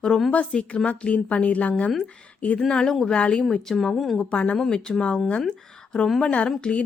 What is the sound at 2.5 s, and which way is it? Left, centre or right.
Speech, centre.